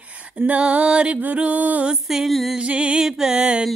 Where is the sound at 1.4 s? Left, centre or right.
Right.